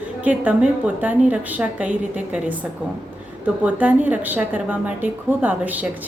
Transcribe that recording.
કે તમે પોતાની રક્ષા કઈ રીતે કરી શકો. તો પોતાની રક્ષા કરવા માટે ખૂબ આવશ્યક છે.